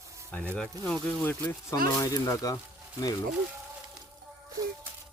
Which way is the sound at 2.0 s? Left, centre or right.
Left.